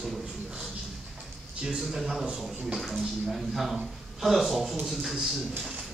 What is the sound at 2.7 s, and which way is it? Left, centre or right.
Speech, centre.